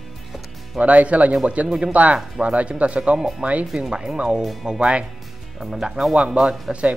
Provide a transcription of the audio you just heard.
Và đây sẽ là nhân vật chính của chúng ta. Và đây chúng ta sẽ có một máy phiên bản màu vàng. Mình đặt nó qua một bên để xem.